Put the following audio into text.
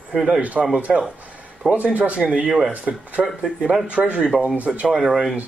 Who knows? Time will tell. But what's interesting in the US, the amount of treasury bonds that China owns